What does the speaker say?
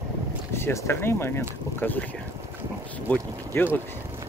Все остальные моменты показухи, как субботники делались.